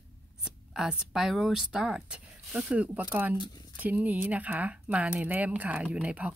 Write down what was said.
Spiral Start ก็คืออุปกรณ์ชิ้นนี้นะคะ มาในเล่มค่ะ อยู่ใน